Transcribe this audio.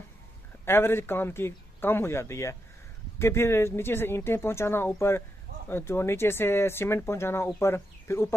Average काम की कम हो जाती है कि फिर नीचे से ईंटें पहुंचाना ऊपर, तो नीचे से सीमेंट पहुंचाना ऊपर, फिर ऊपर।